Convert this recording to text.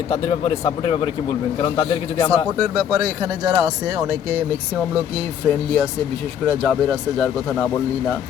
তাদের ব্যাপারে, সাপোর্টের ব্যাপারে কি বলবেন? কারণ তাদেরকে যদি আমরা সাপোর্টের ব্যাপারে এখানে যারা আছে অনেকে ম্যাক্সিমাম লোকই ফ্রেন্ডলি আছে, বিশেষ করে জাবের আছে, যার কথা না বললেই না।